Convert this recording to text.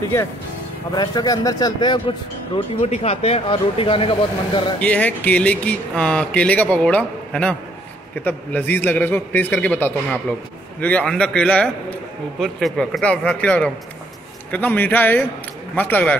ठीक है, अब रेस्टोरेंट के अंदर चलते हैं, कुछ रोटी वोटी खाते हैं, और रोटी खाने का बहुत मन कर रहा है। ये है केले का पकौड़ा है ना, कितना लजीज लग रहा है, इसको टेस्ट करके बताता हूँ मैं आप लोग। देखिए अंडा केला है, ऊपर से कितना अच्छा लग रहा है, कितना मीठा है ये, मस्त लग रहा है।